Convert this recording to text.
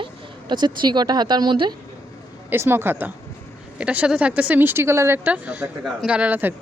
এটা হচ্ছে থ্রি কটা হাতার মধ্যে স্মক হাতা। এটার সাথে থাকতেছে মিষ্টি কালারের একটা গারারা।